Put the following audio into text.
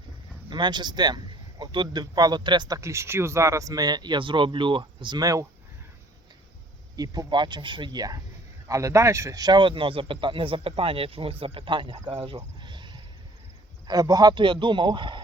Ну, менше з тим. Отут, де впало 300 кліщів, зараз я зроблю змив і побачимо, що є. Але далі ще одне запитання, не запитання, я чомусь запитання кажу. Багато я думав.